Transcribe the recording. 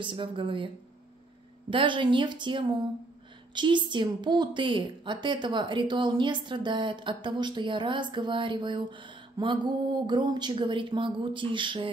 У себя в голове. Даже не в тему. Чистим путы. От этого ритуал не страдает. От того, что я разговариваю. Могу громче говорить, могу тише.